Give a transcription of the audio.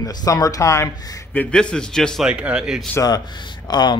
In the summertime, this is just like it's